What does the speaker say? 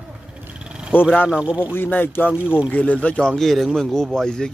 Obranon kobo kinaik chon kikongelelso chon kere ng'weny kou boisiek.